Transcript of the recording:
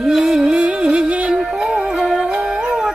孤。